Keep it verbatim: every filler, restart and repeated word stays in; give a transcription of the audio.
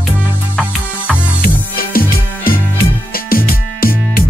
(no speech)